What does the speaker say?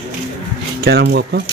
क्या नाम हुआ आपका?